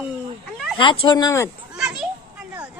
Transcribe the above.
हाथ छोड़ना मत।